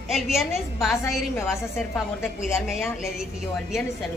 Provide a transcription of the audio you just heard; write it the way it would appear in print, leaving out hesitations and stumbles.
El viernes vas a ir y me vas a hacer favor de cuidarme allá. Le dije yo, el viernes se nos